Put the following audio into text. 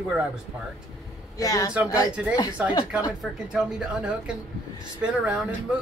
Where I was parked. Yeah. And then some guy today decides to come and frickin' tell me to unhook and spin around and move.